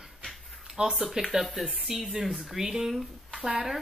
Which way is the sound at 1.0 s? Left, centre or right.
Centre.